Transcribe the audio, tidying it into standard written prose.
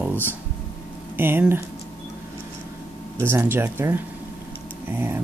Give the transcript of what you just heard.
In the Zenjector, and